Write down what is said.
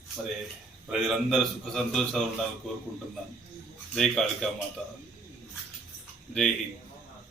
మరి ప్రజలందరూ సుఖ సంతోషాలు ఉండాలని కోరుకుంటున్నాను. జై కాళికామాత, జై హింద్.